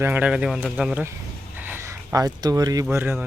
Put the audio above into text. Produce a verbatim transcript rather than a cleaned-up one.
ಅಂಗಡಿಯಾಗ ಅದೀವಿ ಅಂತಂತಂದ್ರೆ ಆಯ್ತು ಬರ್ರಿ ಬರ್ರಿ.